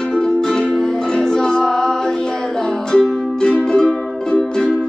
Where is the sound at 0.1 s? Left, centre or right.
Centre.